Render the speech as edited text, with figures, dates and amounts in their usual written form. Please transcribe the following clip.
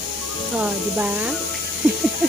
Oh, di ba?